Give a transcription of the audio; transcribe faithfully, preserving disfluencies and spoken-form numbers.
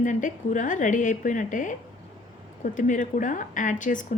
ఏంటంటే కూర రెడీ అయిపోయినట్టే. కొత్తిమీర కూడా యాడ్ చేసుకున్నాను.